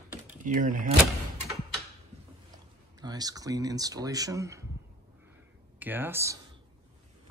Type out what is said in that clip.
Year and a half. Nice clean installation. Gas.